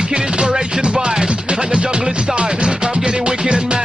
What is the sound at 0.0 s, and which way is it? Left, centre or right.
Music, right.